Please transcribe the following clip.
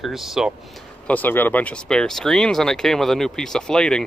So plus I've got a bunch of spare screens, and it came with a new piece of flating.